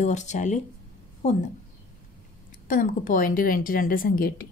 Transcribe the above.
കുറച്ചാൽ 1. ഇപ്പം നമുക്ക് പോയിൻ്റ് കഴിഞ്ഞിട്ട് രണ്ട് സംഖ്യ കിട്ടി.